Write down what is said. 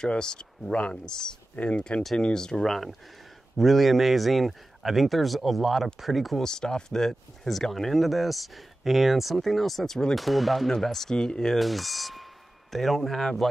Just runs and continues to run. Really amazing. I think there's a lot of pretty cool stuff that has gone into this. And something else that's really cool about Noveske is they don't have